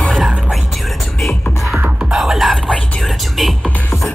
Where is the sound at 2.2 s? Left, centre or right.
Centre.